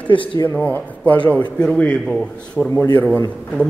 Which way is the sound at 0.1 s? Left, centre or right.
Left.